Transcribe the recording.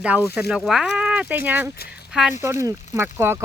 เดาซั่นดอกว่า แต่ย่างผ่านต้นมะกอก